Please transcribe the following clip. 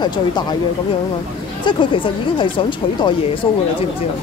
係最大嘅咁樣啊！即係佢其實已經係想取代耶穌㗎啦，知唔知啊？